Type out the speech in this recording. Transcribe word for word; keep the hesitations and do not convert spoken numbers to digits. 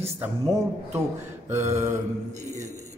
Molto eh,